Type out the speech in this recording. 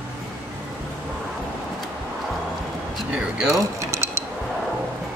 There we go.